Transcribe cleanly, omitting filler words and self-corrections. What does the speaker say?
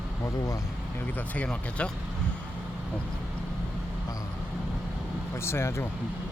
모두가 여기다 새겨놨겠죠? 벌써 아주.